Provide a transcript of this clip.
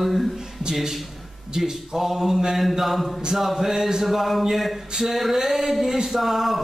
Dziś komendant zawezwał mnie, w szeregi stawał.